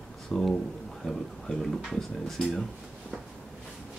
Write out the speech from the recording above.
So have a look first and see.